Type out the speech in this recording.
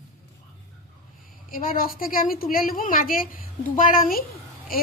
এবার রস থেকে আমি তুলে নেব। মাঝে দুবার আমি।